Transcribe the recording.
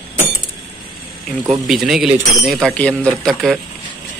इनको भीजने के लिए छोड़ देंगे ताकि अंदर तक।